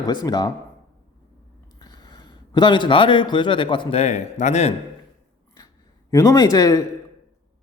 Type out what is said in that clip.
구했습니다. 그 다음에 이제 나를 구해줘야 될 것 같은데 나는 요놈의 이제.